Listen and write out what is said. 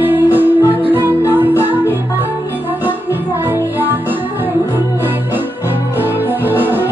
คนเป็นน้องสาวพี่ไปทั้งที่ใจอยากให้เป็นแฟน